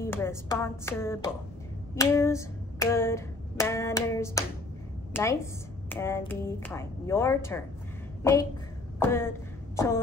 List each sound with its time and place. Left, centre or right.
0.0 s a woman's voice: centre
2.0 s hands: centre
5.1 s a woman's voice: centre